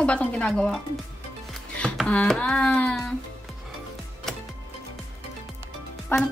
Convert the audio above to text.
Ba itong ginagawa ko? Ah. Paano?